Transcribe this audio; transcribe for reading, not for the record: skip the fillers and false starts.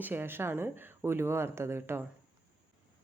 ശേഷമാണ് ഉലുവ വറുത്തത് കേട്ടോ.